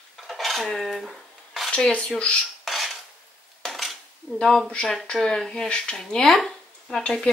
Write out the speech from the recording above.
Czy jest już dobrze, czy jeszcze nie. Raczej.